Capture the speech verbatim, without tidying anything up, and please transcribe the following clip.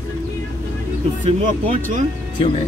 Tu filmou a ponte lá? Filmei.